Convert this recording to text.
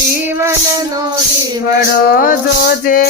જીવનનો દીવડો જોજે.